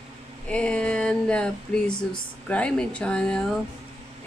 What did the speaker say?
And please subscribe my channel.